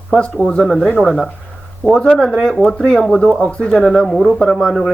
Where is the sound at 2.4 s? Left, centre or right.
Centre.